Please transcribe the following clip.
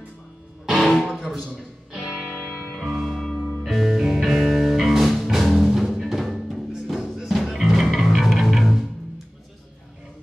More cover songs.